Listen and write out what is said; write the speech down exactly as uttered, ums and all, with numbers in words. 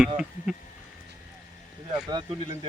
அப்பதான் தூண்டிலேருந்து.